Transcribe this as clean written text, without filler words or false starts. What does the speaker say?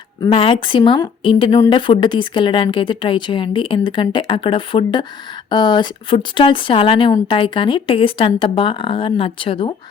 Maximum ఇంటి నుండే food తీసుకెళ్ళడానికి అయితే ట్రై చేయండి. ఎందుకంటే అక్కడ ఫుడ్ స్టాల్స్ చాలానే ఉంటాయి, కానీ టేస్ట్ అంత బాగా నచ్చదు.